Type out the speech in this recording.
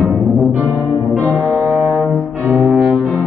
(no speech)